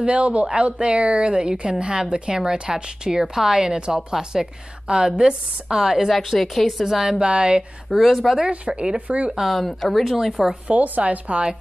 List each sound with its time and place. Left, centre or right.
0.0 s a woman's voice: right
5.8 s a woman's voice: centre
7.2 s a woman's voice: right
7.9 s a woman's voice: centre
8.5 s speech: right
9.6 s a woman's voice: centre
10.0 s a woman's voice: centre
10.7 s speech: right